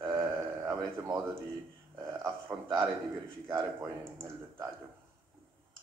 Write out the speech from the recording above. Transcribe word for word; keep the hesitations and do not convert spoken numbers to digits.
eh, avrete modo di eh, affrontare e di verificare poi nel dettaglio.